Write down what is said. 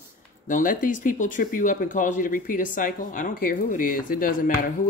Don't let these people trip you up and cause you to repeat a cycle. I don't care who it is. It doesn't matter who